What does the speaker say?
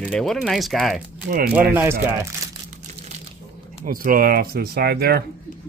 Today. What a nice guy. What a nice guy. Let's throw that off to the side there.